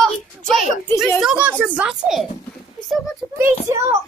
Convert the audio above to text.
Jacob, we still got to bat it. We still got to beat it up.